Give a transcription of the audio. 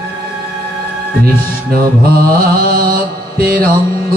কৃষ্ণ ভক্তের অঙ্গ।